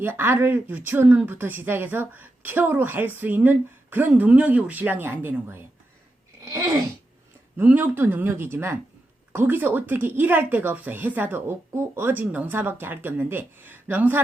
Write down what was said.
이 알을 유치원부터 시작해서 케어로 할 수 있는 그런 능력이 우리 신랑이 안 되는 거예요. 능력도 능력이지만 거기서 어떻게 일할 데가 없어요. 회사도 없고 오직 농사밖에 할 게 없는데 농사.